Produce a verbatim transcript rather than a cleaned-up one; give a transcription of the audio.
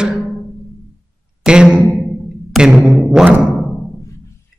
n in one